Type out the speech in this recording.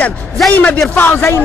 زي ما بيرفعوا زي.